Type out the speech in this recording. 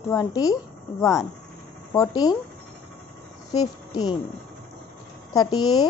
21, 14, 15, 38.